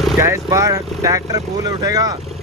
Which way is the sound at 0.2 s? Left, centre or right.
Centre.